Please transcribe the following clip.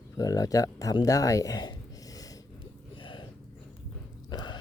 เพื่อเราจะทำได้